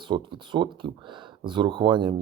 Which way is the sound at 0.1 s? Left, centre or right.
Centre.